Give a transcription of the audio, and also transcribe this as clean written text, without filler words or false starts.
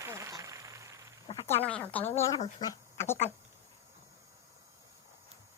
นี่แกง มะฟักแก้วน้อยครับผม แกงเมี่ยงๆ ครับผม มา ตำพริกก่อน